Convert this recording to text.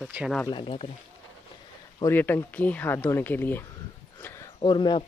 अच्छा अनार लग गया करें। और ये टंकी हाथ धोने के लिए। और मैं।